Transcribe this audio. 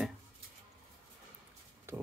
तो।